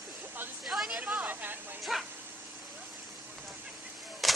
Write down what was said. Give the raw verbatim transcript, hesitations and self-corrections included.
I'll just stand behind Oh, I need a ball. him with my hat and my hand.